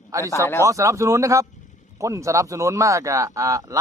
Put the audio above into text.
อันนี้ขอสนับสนุนนะครับ คนสนับสนุนมากอะ